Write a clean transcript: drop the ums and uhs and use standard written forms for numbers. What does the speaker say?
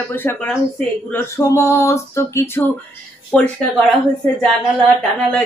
পরিষ্কার করা হয়েছে, এগুলো সমস্ত কিছু পরিষ্কার করা হয়েছে, জানালা টানালা।